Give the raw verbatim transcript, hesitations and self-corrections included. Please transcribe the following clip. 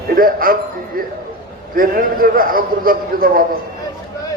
এটা ট্রেনের ভিতরে একটা আন্তর্জাতিকতাবাদ আছে।